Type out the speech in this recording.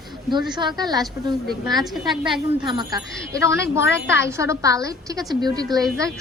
ধৈর্য সহকারে লাস্ট পর্যন্ত দেখবেন। আজকে থাকবে একদম ধামাকা। এটা অনেক বড় একটা আইশ্যাডো প্যালেট, ঠিক আছে, বিউটি গ্লেজার।